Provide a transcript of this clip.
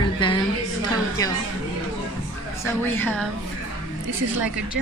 Than Tokyo. So we have, this is like a